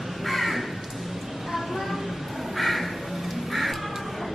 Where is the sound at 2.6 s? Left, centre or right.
Centre.